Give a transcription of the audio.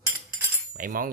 7 món.